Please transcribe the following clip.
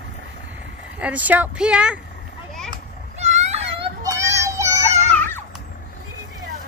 Er det sjovt, Pia? Ja.